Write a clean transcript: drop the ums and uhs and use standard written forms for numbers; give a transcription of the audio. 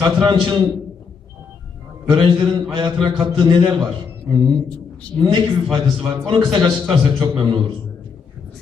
Satrançın öğrencilerin hayatına kattığı neler var? Ne gibi faydası var? Onu kısaca açıklarsak çok memnun oluruz.